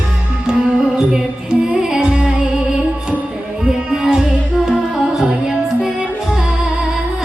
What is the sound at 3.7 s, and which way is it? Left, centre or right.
Music, centre.